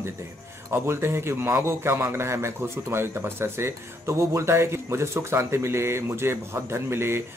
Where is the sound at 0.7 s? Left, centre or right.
Right.